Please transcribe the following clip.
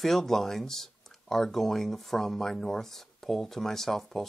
Field lines are going from my north pole to my south pole.